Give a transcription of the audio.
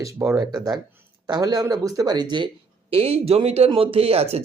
বেশ বড় একটা দাগ। তাহলে আমরা বুঝতে পারি যে এই জমিটার মধ্যেই আছে।